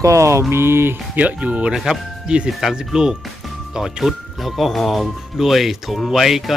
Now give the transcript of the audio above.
ก็มีเยอะอยู่นะครับ 20-30 ลูก ต่อชุด แล้วก็ห่อด้วยถุงไว้ก็